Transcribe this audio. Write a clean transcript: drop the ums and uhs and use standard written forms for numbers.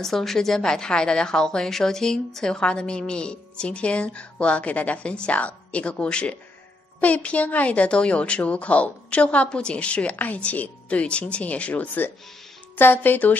颂世间百态，大家好，欢迎收听《翠花的秘密》。今天我要给大家分享一个故事。被偏爱的都有恃无恐，这话不仅适于爱情，对于亲情也是如此。在非独。